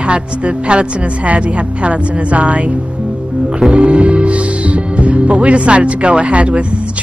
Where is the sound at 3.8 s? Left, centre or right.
Right.